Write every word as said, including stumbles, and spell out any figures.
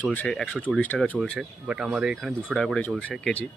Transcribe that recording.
চলছে একশো চল্লিশ টাকা চলছে, বাট আমাদের এখানে দুশো টাকা করে চলছে কেজি।